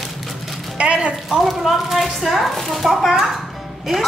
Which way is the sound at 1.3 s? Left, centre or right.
Centre.